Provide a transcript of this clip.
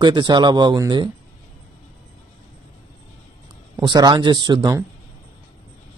అయితే చాలా బాగుంది. ఒకసారి ఆన్ చేసి చూద్దాం.